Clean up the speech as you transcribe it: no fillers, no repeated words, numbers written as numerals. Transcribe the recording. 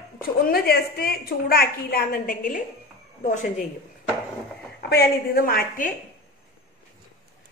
ഒന്ന് ജസ്റ്റ് ചൂടാക്കിയില്ല എന്നുണ്ടെങ്കിൽ ദോഷം ചെയ്യും. അപ്പം ഞാൻ ഇതിൽ നിന്ന് മാറ്റി.